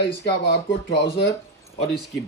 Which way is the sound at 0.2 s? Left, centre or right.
Left.